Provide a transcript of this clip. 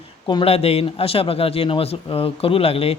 कोंबडा देईन, अशा प्रकारचे नवस करू लागले.